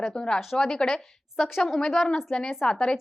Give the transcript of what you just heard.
साताऱ्यातून राष्ट्रवादीकडे सक्षम उमेदवार नसल्याने साताऱ्याची.